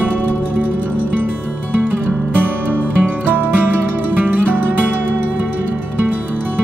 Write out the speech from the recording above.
(no speech)